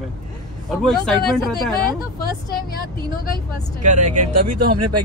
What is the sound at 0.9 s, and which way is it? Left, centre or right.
Speech, centre.